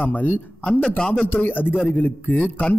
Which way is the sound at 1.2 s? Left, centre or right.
Left.